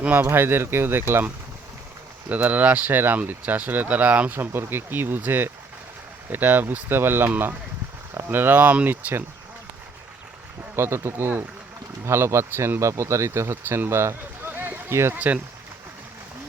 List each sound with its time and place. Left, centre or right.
0.0 s speech: right
0.3 s speech: right
2.3 s speech: right
2.9 s speech: right
4.4 s speech: right
10.8 s speech: right
12.8 s speech: right
13.7 s speech: right
13.9 s speech: right
14.5 s a sound: right
14.8 s speech: right
15.1 s speech: right